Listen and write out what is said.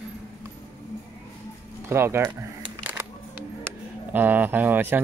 葡萄干儿，还有香。